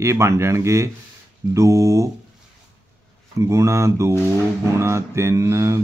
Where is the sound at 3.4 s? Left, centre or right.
Right.